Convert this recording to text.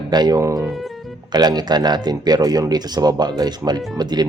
Na yung kalangitan natin, pero yung dito sa baba guys, madilim.